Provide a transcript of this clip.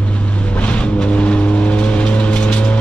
(no speech)